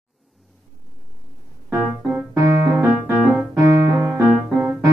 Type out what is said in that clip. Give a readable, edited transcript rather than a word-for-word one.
(no speech)